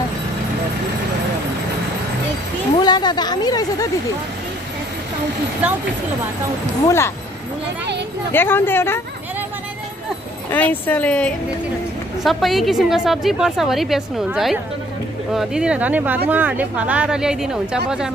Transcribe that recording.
मुला त दामी रहेछ त दिदी। 34 किलो भयो, 34। मुला देखाउनु त एउटा। आइसले सबै किसिमको सब्जी वर्षभरि बेच्नुहुन्छ है। दिदीलाई धन्यवाद, उहाँहरूले फलाएर ल्याइदिनुहुन्छ बजारमा।